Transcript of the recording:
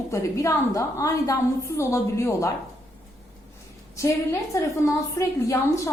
Bir anda aniden mutsuz olabiliyorlar. Çevreleri tarafından sürekli yanlış